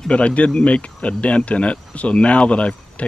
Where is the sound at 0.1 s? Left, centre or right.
Left.